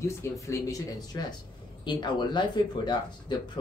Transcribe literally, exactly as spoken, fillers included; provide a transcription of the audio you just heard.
Inflammation and stress. In our LifeWave products, the